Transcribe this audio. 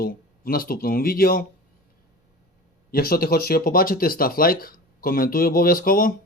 В наступному відео. Якщо ти хочеш його побачити, став лайк, коментуй обов'язково.